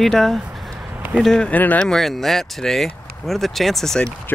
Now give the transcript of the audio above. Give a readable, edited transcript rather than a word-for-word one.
And I'm wearing that today. What are the chances I